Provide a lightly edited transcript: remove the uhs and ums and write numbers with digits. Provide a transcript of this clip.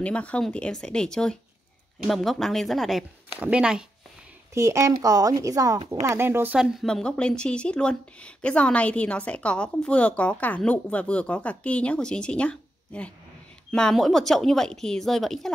Nếu mà không thì em sẽ để chơi. Mầm gốc đang lên rất là đẹp. Còn bên này thì em có những cái giò cũng là dendro xuân, mầm gốc lên chi chít luôn. Cái giò này thì nó sẽ có vừa có cả nụ và vừa có cả ki nhá của chị anh chị nhá. Đây này. Mà mỗi một chậu như vậy thì rơi vào ít nhất là